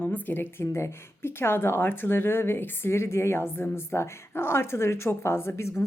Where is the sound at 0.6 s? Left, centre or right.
Left.